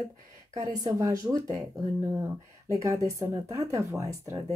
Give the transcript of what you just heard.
Care să vă ajute legat de sănătatea voastră, de